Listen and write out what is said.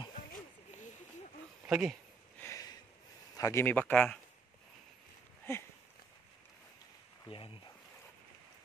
Lagi. Hagi mi baka. Yan.